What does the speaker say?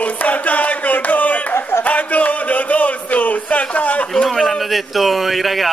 Salta con noi, Antonio Tosto, salta con Il nome l'hanno detto i ragazzi.